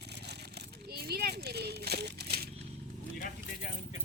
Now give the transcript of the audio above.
એ વિરાટને લઈ લીધું. રાખી દેજે.